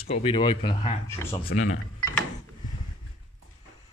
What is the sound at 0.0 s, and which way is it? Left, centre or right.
Speech, centre.